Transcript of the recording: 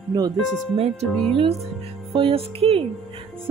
No, this is meant to be used for your skin.